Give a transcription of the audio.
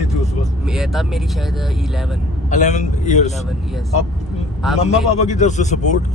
थी उस वक्त? तब मेरी शायद 11 11 इयर्स। 11 years। अब मम्मा पापा की तरफ से सपोर्ट?